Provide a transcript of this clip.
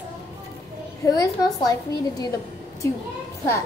Who is most likely to do the